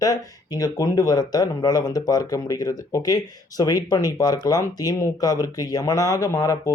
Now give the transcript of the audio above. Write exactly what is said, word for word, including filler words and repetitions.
இங்கே கொண்டு வரத்தை நம்மளால் வந்து பார்க்க முடிகிறது. Okay, so wait பண்ணி பார்க்கலாம். திமுகவிற்கு யமனாக மாறப்போ.